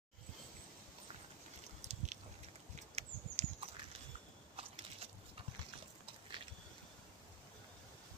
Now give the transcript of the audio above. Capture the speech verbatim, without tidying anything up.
(no speech)